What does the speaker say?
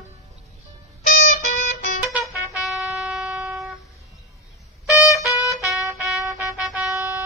(no speech)